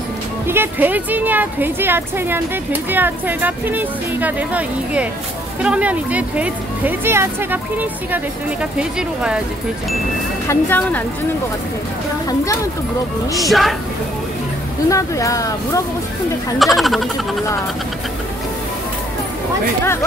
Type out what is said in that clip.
이게 돼지냐 돼지 야채냐인데 돼지 야채가 finish가 돼서 이게 그러면 이제 돼지 야채가 finish가 됐으니까 돼지로 가야지. 돼지. 간장은 안 주는 것 같아. 간장은 또 물어보니 누나도 야 물어보고 싶은데 간장이 뭔지 몰라.